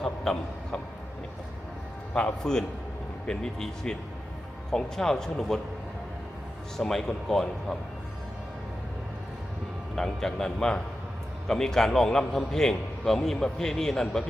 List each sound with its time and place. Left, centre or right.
0.0 s a sound: centre
2.1 s a man's voice: centre
6.7 s speech: centre
9.9 s a man's voice: centre